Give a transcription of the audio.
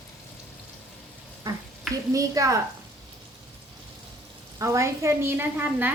อ่ะ คลิปนี้ก็ เอาไว้แค่นี้นะท่านนะ